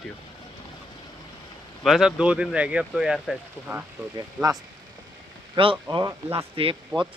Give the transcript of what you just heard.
बस अब 2 दिन रह गए अब तो यार फेस्ट को। हाँ, तो गया। लास्ट कल और लास्ट डे बहुत।